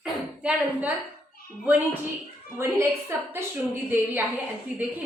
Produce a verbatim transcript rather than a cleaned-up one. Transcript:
त्यानंतर वणीची वणीला एक सप्तशृंगी देवी आहे आणि ती देखील.